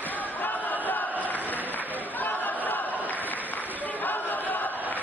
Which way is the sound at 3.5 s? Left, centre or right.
Left.